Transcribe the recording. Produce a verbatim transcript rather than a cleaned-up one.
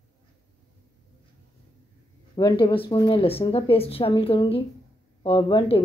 One table spoon मैं लहसुन का पेस्ट शामिल करूँगी और वन टेबल।